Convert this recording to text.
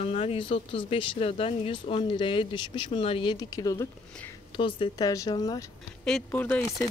135 liradan 110 liraya düşmüş. Bunlar 7 kiloluk toz deterjanlar. Evet, burada ise